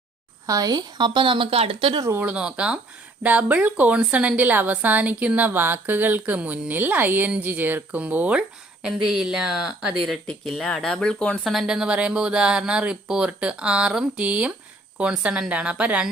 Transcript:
Hi, അപ്പൊ നമുക്ക് അടുത്തൊരു റൂൾ നോക്കാം. ഡബിൾ കോൺസണന്റിൽ അവസാനിക്കുന്ന വാക്കുകൾക്ക് മുന്നിൽ ING ചേർക്കുമ്പോൾ എന്ത് ചെയ്യില്ല? അത് ഇരട്ടിക്കില്ല. ഡബിൾ കോൺസണന്റ് എന്ന് പറയുമ്പോൾ ഉദാഹരണം റിപ്പോർട്ട്, ആറും ടിയും കോൺസണന്റ് ആണ്. അപ്പൊ